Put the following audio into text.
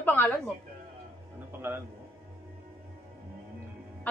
Pangalan mo? Ano pangalan mo?